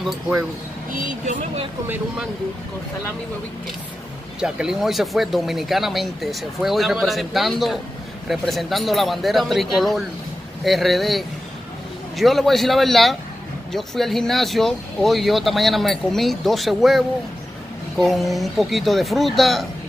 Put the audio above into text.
Juego. Y yo me voy a comer un mangú con salami, huevo y queso. Jacqueline hoy se fue dominicanamente, se fue hoy representando la bandera tricolor RD. Yo le voy a decir la verdad, yo fui al gimnasio hoy, yo esta mañana me comí 12 huevos con un poquito de fruta.